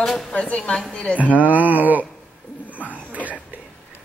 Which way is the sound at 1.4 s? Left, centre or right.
Right.